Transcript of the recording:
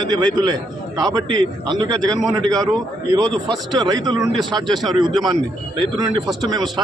రైతులే. కాబట్టి అందుకే జగన్మోహన్ రెడ్డి గారు ఈరోజు ఫస్ట్ రైతుల నుండి స్టార్ట్ చేసినారు ఈ ఉద్యమాన్ని. రైతుల నుండి ఫస్ట్ మేము స్టార్ట్.